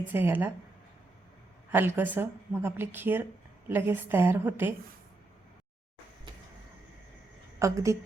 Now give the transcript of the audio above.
याला हलकंसं, मग आपली खीर लगेच तयार होते. अगदी.